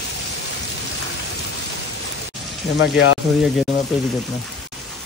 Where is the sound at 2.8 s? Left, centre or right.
Left.